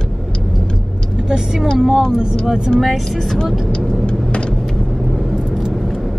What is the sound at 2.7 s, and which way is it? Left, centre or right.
Speech, centre.